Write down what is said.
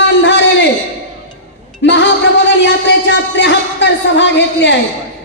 अंधारेने महाप्रबोधन यात्रेच्या 73 सभा घेतल्या आहेत.